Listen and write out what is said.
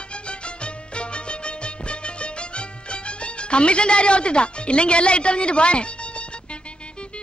കമ്മീഷന്റെ കാര്യം ഓർത്തിട്ടാ, ഇല്ലെങ്കിൽ എല്ലാം ഇട്ടെറിഞ്ഞിട്ട് പോയേ.